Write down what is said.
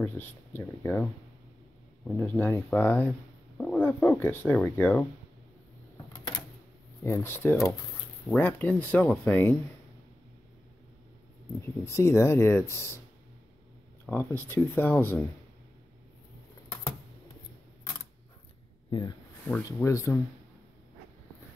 Where's this? There we go. Windows 95. What will that focus? There we go. And still wrapped in cellophane. If you can see that, it's Office 2000. Yeah, words of wisdom.